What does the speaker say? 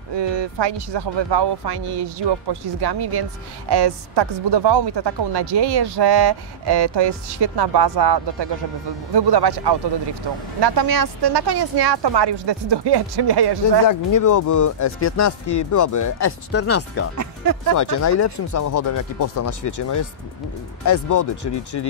Fajnie się zachowywało, fajnie jeździło w poślizgami, więc tak zbudowało mi to taką nadzieję, że to jest świetna baza do tego, żeby wybudować auto do driftu. Natomiast na koniec dnia to Mariusz decyduje, czym ja jeżdżę. Więc jak nie byłoby S15, byłaby S14. Słuchajcie, najlepszym samochodem, jaki powstał na świecie, no jest S-Body, czyli